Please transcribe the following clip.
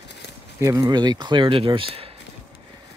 We haven't really cleared it or.